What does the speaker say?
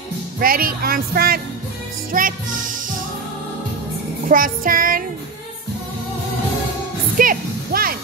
Ready, arms front, stretch, cross turn, skip. 1,